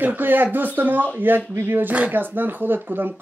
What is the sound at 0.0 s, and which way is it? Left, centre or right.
Speech, right.